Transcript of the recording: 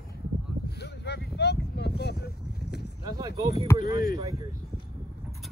Lucas, better be focused, motherfucker. That's why goalkeepers aren't strikers.